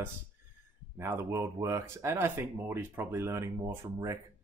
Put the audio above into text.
And how the world works. And I think Morty's probably learning more from Rick.